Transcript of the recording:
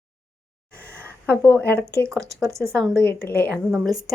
അപ്പോൾ ഇടയ്ക്ക് കുറച്ച് കുറച്ച് സൗണ്ട് കേട്ടില്ലേ, അത് നമ്മൾ.